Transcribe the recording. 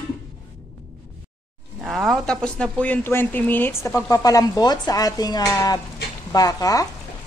Now, tapos na po yung 20 minutes na pagpapalambot sa ating baka.